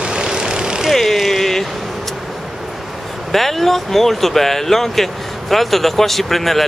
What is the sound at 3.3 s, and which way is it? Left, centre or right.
Speech, centre.